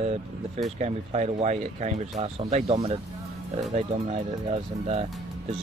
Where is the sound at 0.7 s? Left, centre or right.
Right.